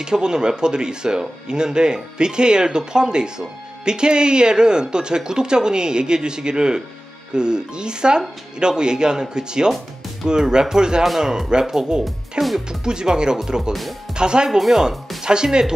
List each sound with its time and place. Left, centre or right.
0.0 s speech: right
12.0 s speech: centre
12.8 s speech: right